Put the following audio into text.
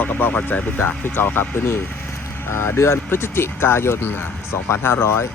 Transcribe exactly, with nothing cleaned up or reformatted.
กับบอกขวัญใจบุกดาที่เก่าครับตัวนี้ อ่าเดือนพฤศจิกายน สองพันห้าร้อย